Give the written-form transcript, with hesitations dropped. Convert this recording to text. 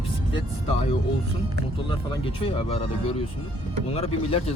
Bisiklet dahi olsun. Motorlar falan geçiyor ya abi arada, görüyorsunuz. Onlara 1 milyar ceza.